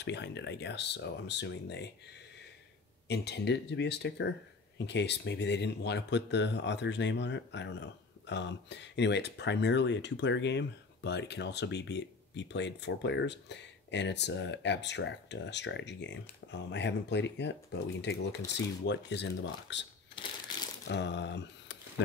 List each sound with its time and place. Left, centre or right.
0.0 s speech: left
3.1 s speech: left
20.2 s crumpling: centre
20.9 s a sound: left